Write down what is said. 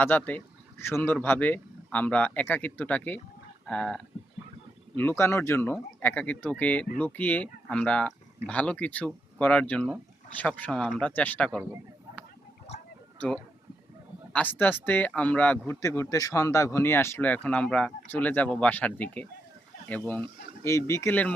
সাজাতে সুন্দরভাবে আমরা একাকিত্বটাকে লুকানোর জন্য, একাকিত্বকে লুকিয়ে আমরা ভালো কিছু করার জন্য সবসময় আমরা চেষ্টা করব। তো আস্তে আস্তে আমরা ঘুরতে ঘুরতে সন্ধ্যা ঘনিয়ে আসলো, এখন আমরা চলে যাব বাসার দিকে। এবং এই বিকেলের।